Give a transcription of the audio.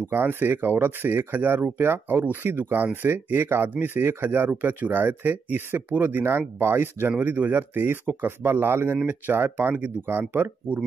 दुकान से एक औरत से 1000 रुपया और उसी दुकान से एक आदमी से 1000 रुपया चुराए थे। इससे पूर्व दिनांक 22 जनवरी 2023 को कस्बा लालगंज में चाय पान की दुकान पर।